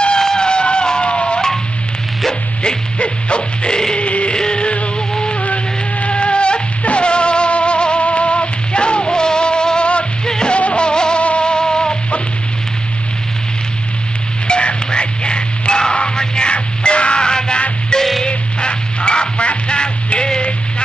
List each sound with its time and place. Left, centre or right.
0.2 s a sound: centre
0.5 s music: left
3.0 s music: left
3.9 s music: left
5.4 s music: left
10.5 s music: left
10.8 s music: left
11.1 s music: left
11.5 s music: left
14.5 s music: left